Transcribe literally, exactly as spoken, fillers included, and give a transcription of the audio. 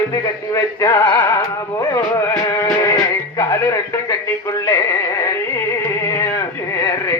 கட்டி வச்சா காலு ரெண்டும் கண்ணிக்குள்ளே.